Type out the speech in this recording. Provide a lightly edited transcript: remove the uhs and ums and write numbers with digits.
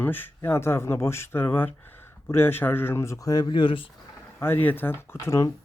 Yan tarafında boşlukları var. Buraya şarjörümüzü koyabiliyoruz. Ayrıyeten kutunun